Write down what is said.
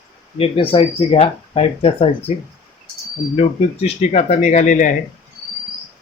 योग्य साईजची घ्या, पाईपच्या साईजची. ब्लूटूथची स्टिक आता निघालेली आहे.